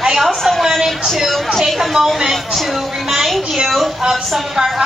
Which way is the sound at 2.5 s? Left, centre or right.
Centre.